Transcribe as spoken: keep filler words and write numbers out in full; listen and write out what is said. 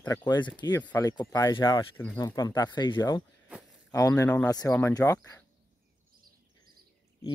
Outra coisa aqui, eu falei com o pai já, acho que nós vamos plantar feijão, aonde não nasceu a mandioca.